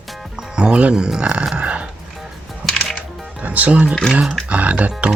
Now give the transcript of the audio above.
Molen. Nah, dan selanjutnya ada.